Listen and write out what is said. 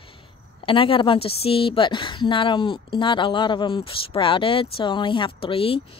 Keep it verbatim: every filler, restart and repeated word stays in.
And I got a bunch of seed, but not um not a lot of them sprouted, so I only have three.